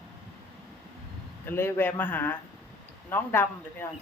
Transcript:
ก็เลยแวะมาหาน้องดำจ้ะพี่น้อง